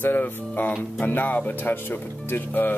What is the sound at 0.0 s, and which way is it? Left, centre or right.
Speech, left.